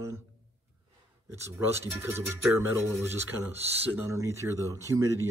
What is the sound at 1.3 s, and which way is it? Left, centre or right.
Speech, centre.